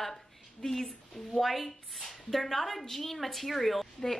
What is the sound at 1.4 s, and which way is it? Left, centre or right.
A woman's voice, centre.